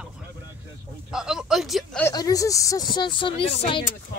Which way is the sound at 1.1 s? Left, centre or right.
Centre.